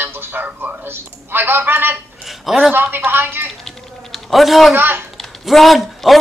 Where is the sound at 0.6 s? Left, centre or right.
Right.